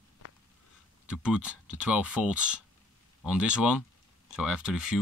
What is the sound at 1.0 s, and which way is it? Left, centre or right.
Speech, centre.